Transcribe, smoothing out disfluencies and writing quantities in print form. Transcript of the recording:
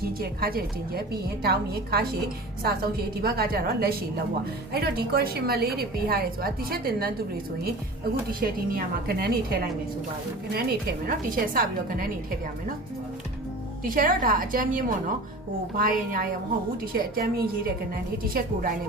ရင်ကျယ်ခါးကျယ်ကျင်ကျယ်ပြီးရင်ဒေါင်းမြင့်ခါးရှည်စာဆုံးရှည်ဒီဘက်ကကျတော့လက်ရှည်လက်ဝအဲ့တော့ဒီ question mark လေးတွေပေးထားတယ်ဆိုတာတီချက်တင်တန်းသူတွေဆိုရင်အခုတီချက်ဒီနေရာမှာဂဏန်းတွေထည့်လိုက်မယ်ဆိုပါလို့ဂဏန်းတွေထည့်မယ်နော်တီချက်စပြီးတော့ဂဏန်းတွေထည့်ပြမယ်နော်တီချက်တော့ဒါအကြမ်းမြင့်ပေါ့နော်ဟိုဘာရညာရမဟုတ်ဘူးတီချက်အကြမ်းမြင့်ရေးတဲ့ဂဏန်းတွေတီချက်ကိုယ်တိုင်လည်း။